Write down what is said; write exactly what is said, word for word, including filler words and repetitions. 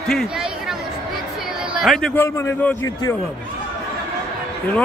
Ti? Ja igram u špicu ili levo. Ajde, golmane, dođi ti ovamo. Jel